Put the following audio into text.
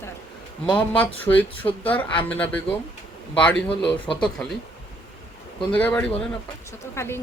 মোহাম্মদ শহীদ সর্দার, আমিনা বেগম, বাড়ি হলো শতখালী। কোন জায়গায় বাড়ি বলেন আপনার? শতখালী।